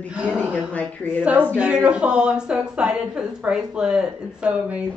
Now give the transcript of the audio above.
Beginning of my creative. So beautiful. I'm so excited for this bracelet. It's so amazing.